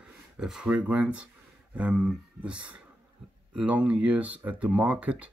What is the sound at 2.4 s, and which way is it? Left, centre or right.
Speech, right.